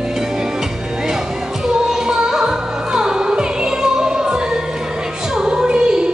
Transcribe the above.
手里。